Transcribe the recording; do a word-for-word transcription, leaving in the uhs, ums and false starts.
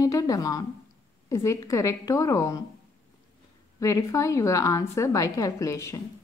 Amount. Is it correct or wrong? Verify your answer by calculation.